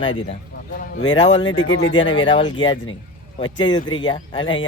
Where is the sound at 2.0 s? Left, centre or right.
Centre.